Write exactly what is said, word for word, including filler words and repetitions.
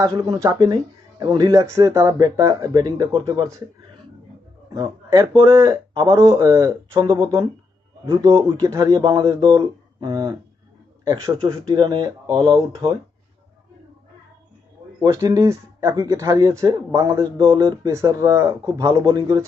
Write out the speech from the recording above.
আসলে কোনো চাপে নেই এবং রিল্যাক্সে তারা ব্যাটটা ব্যাটিংটা করতে পারছে। এরপরে আবারও ছন্দপতন, দ্রুত উইকেট হারিয়ে বাংলাদেশ দল একশো চৌষট্টি রানে অল আউট হয়। ওয়েস্ট ইন্ডিজ এক উইকেট হারিয়েছে। বাংলাদেশ দলের পেসাররা খুব ভালো বোলিং করেছে।